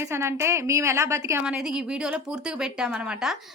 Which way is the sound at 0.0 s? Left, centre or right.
Centre.